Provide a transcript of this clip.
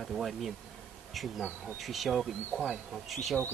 的外面去拿，去削个一块，去削个。